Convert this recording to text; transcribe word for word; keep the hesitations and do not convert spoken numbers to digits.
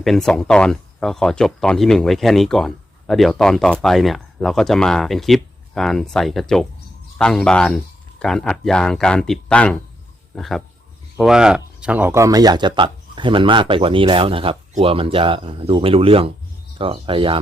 เป็น สอง ตอนก็ขอจบตอนที่ หนึ่ง ไว้แค่นี้ก่อน แล้วเดี๋ยวตอนต่อไปเนี่ยเราก็จะมาเป็นคลิปการใส่กระจกตั้งบาน การอัดยางการติดตั้ง นะครับ เพราะว่าช่างออกก็ไม่อยากจะตัดให้มันมากไปกว่านี้แล้วนะครับ กลัวมันจะดูไม่รู้เรื่อง ก็พยายาม